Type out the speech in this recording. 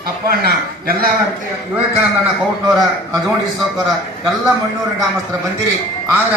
ಅಪ್ಪಣ್ಣ ಎಲ್ಲ ವಿವೇಕಾನಂದನ ಕೌಟ್ನವರ ಅಜೋಣಿ ಸೌಕರ ಎಲ್ಲ ಮಣ್ಣೂರಿನ ಗ್ರಾಮಸ್ಥರ ಬಂದಿರಿ. ಆದ್ರೆ.